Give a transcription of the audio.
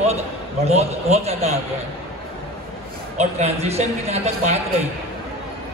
बहुत बहुत बहुत ज़्यादा आ गया है। और ट्रांजिशन की जहाँ तक बात रही।